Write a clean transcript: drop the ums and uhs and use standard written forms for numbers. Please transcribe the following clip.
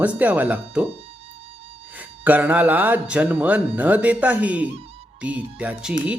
द्यावा लागतो. कर्णाला जन्म न देताही ती त्याची.